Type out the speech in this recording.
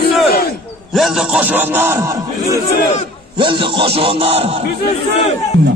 Элдик кошуундар! Элдик кошуундар!